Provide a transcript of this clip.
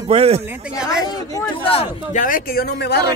Puede. Ya ves, ya ves que yo no me barro.